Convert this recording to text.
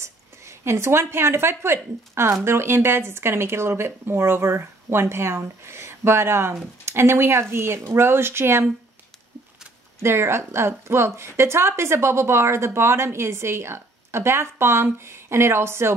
And it's 1 pound. If I put little embeds, it's going to make it a little bit more over 1 pound. But, and then we have the Rose Jam. There, well, the top is a bubble bar. The bottom is a bath bomb, and it also